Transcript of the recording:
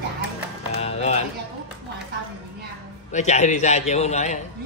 À, rồi anh. Nó chạy đi xa chịu không nổi hả?